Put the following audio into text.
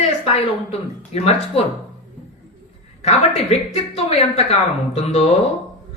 స్థాయిలో ఉంటుంది. ఇది మర్చిపోరు. కాబట్టి వ్యక్తిత్వం ఎంతకాలం ఉంటుందో.